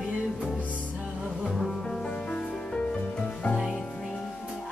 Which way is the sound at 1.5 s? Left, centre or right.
Centre.